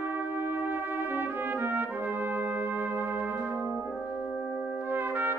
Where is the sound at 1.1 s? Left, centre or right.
Right.